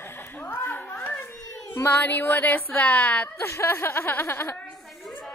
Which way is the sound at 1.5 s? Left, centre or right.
Left.